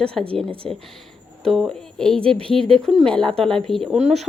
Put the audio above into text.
সাজিয়ে এনেছে। তো এই যে ভিড় দেখুন, মেলাতলা ভিড়। অন্য।